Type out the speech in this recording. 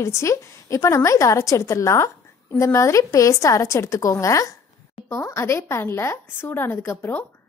இப்போ நம்ம இதை அரைச்சி எடுத்துடலாம். இந்த மாதிரி பேஸ்ட்டை அரைச்சி எடுத்துக்கோங்க. இப்போ அதே பேனில் சூடானதுக்கப்புறம்